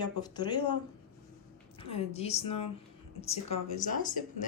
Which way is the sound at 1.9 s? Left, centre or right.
Centre.